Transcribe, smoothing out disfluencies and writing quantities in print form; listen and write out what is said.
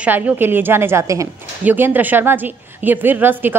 शायरियों के लिए जाने जाते हैं। योगेंद्र शर्मा जी ये वीर रस के।